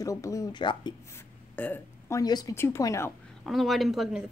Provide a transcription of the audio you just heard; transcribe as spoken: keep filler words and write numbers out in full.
Blue drive uh, on U S B two point oh. I don't know why I didn't plug it into the